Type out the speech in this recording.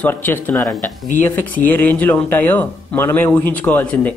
Work చేస్తున్నారంట. VFX ఏ range లో ఉంటాయో మనమే ఊహించుకోవాల్సిందే.